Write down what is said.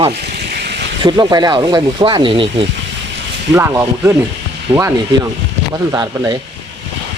อด ชุดลงไปแล้วลงไปหมู่ว่านนี่นี่นี่ ผมล้างออกเมื่อคืนนี่หมู่ว่านนี่พี่น้องว่าสันสาดปานใด